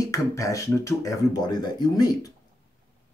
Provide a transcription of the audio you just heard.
Compassionate to everybody that you meet.